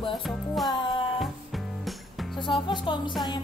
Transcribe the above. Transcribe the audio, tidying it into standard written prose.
Bakso kuah. Sesalvos kalau misalnya